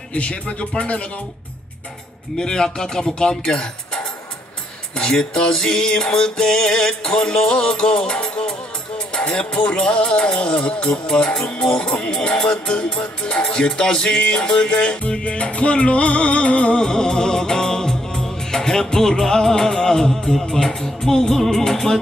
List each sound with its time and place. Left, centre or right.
0.1 s music: left
2.3 s music: centre
11.1 s music: centre; by 16.8 s left
16.8 s music: centre